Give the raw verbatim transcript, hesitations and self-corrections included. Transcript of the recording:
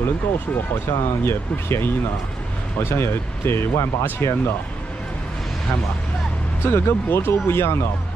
有人告诉我，好像也不便宜呢，好像也得万八千的。看吧，这个跟亳州不一样的。